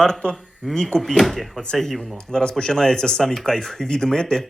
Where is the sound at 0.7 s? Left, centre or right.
Left.